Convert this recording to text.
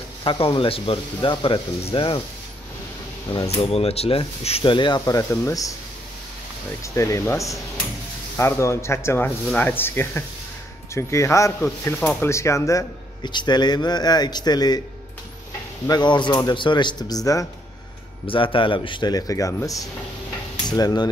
Takomillashib boribdi-da apparatimizda. Mana, aziz obunachilar, uchtalik apparatimiz, ikkitalik emas. Har doim charchamaymiz buni aytishga. Chunki har kun telefon qilishganda ikkitalikmi, ikkitalik nimaga arzon deb so'rashdi bizdan. Biz ataylab uchtalik qilganmiz. Sizlar.